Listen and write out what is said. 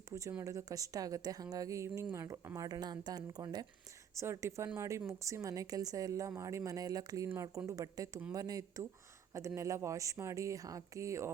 ಪೂಜೆ ಮಾಡೋದು ಕಷ್ಟ ಆಗುತ್ತೆ. ಹಾಗಾಗಿ ಈವ್ನಿಂಗ್ ಮಾಡೋಣ ಅಂತ ಅಂದ್ಕೊಂಡೆ. ಸೊ ಟಿಫನ್ ಮಾಡಿ ಮುಗಿಸಿ, ಮನೆ ಕೆಲಸ ಎಲ್ಲ ಮಾಡಿ, ಮನೆಯೆಲ್ಲ ಕ್ಲೀನ್ ಮಾಡಿಕೊಂಡು, ಬಟ್ಟೆ ತುಂಬಾ ಇತ್ತು, ಅದನ್ನೆಲ್ಲ ವಾಶ್ ಮಾಡಿ ಹಾಕಿ.